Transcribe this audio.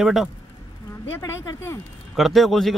बेटा? हाँ भैया पढ़ाई करते हैं। करते हो? कौन सी?